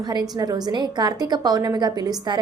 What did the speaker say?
సంహరించిన రోజునే కార్తీక పౌర్ణమిగా పిలుస్తారు.